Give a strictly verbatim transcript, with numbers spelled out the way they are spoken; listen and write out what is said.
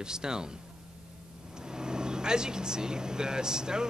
Of stone. As you can see, the stone